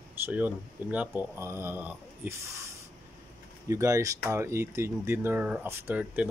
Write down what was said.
So yun nga po, if you guys are eating dinner after 10.